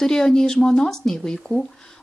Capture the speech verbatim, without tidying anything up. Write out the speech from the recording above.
Turėjo nei žmonos, nei vaikų.